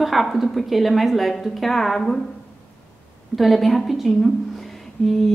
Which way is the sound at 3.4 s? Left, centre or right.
Centre.